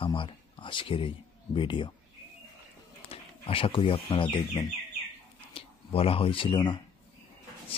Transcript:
আমার আজকের এই ভিডিও। আশা করি আপনারা দেখবেন। বলা হয়েছিল না।